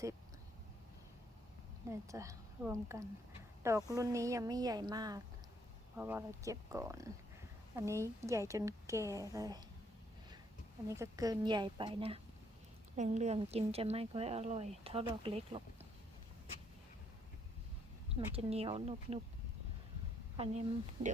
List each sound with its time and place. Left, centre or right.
1.9 s speech: centre
10.8 s speech: centre
18.3 s speech: centre
20.3 s speech: centre